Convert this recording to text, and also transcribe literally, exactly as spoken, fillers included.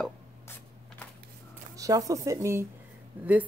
She also sent me this.